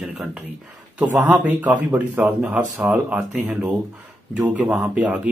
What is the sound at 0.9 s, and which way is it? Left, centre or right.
Speech, centre.